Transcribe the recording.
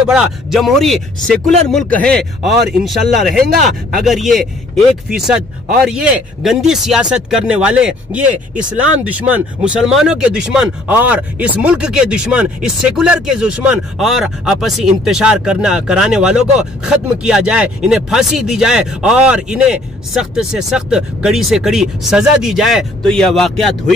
बड़ा जमहूरी सेकुलर मुल्क है और इंशाअल्लाह रहेगा। अगर ये 1% और ये गंदी सियासत करने वाले, ये इस्लाम दुश्मन, मुसलमानों के दुश्मन और इस मुल्क के दुश्मन, इस सेकुलर के दुश्मन और आपसी इंतशार करना कराने वालों को ख़त्म किया जाए, इन्हें फांसी दी जाए और इन्हें सख्त से सख्त, कड़ी से कड़ी सज़ा दी जाए, तो यह वाक़यात हुई।